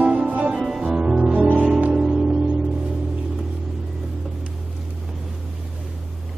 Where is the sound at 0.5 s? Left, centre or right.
Centre.